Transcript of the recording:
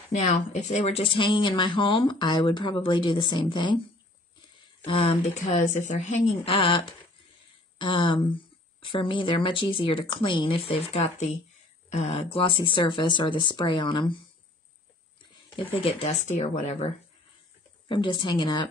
Now, if they were just hanging in my home, I would probably do the same thing. Because if they're hanging up, for me, they're much easier to clean if they've got the glossy surface or the spray on them. If they get dusty or whatever from just hanging up.